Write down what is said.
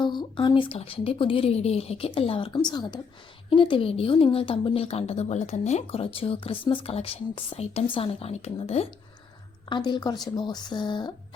ആമീസ് കളക്ഷന്റെ പുതിയൊരു വീഡിയോയിലേക്ക് എല്ലാവർക്കും സ്വാഗതം. ഇന്നത്തെ വീഡിയോ നിങ്ങൾ തമ്പുന്നിൽ കണ്ടതുപോലെ തന്നെ കുറച്ച് Christmas collections items ആണ് കാണിക്കുന്നത്. അതിൽ കുറച്ച് ബോക്സ്,